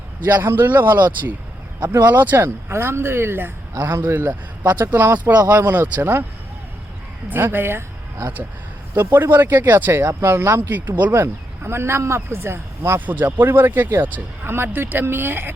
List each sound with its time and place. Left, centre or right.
0.4 s speech: right
7.3 s speech: right
10.1 s speech: right
10.3 s speech: right
11.1 s speech: right
13.1 s speech: right